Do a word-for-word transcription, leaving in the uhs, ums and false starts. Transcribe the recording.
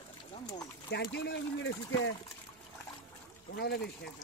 Dergi öyle bir size. Ona öyle bir şey.